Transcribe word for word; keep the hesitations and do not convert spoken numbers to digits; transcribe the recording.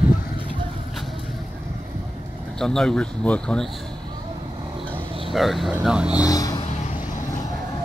They've done no written work on it. It's very, very nice.